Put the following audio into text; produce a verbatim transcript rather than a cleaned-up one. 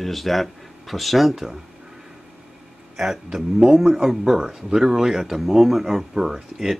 Is that placenta, at the moment of birth, literally at the moment of birth, it